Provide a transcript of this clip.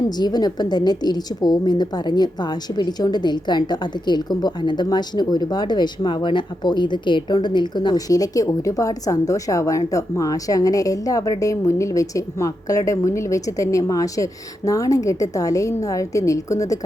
ജീവനൊപ്പം തന്നെ തിരിച്ചു പോകുമെന്ന് പറഞ്ഞ് വാശി പിടിച്ചുകൊണ്ട് നിൽക്കാൻ കേട്ടോ. അത് കേൾക്കുമ്പോൾ അനന്തമാഷിന് ഒരുപാട് വിഷമാവാണ്. അപ്പോൾ ഇത് കേട്ടോണ്ട് നിൽക്കുന്ന സുശീലയ്ക്ക് ഒരുപാട് സന്തോഷമാവാണ് കേട്ടോ. മാഷ് അങ്ങനെ എല്ലാവരുടെയും മുന്നിൽ വെച്ച്, മക്കളുടെ മുന്നിൽ വെച്ച് തന്നെ മാഷ് നാണം കെട്ട് തലയും താഴ്ത്തി നിൽക്കുന്നത്.